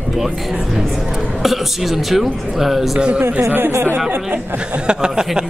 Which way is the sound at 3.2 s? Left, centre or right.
Right.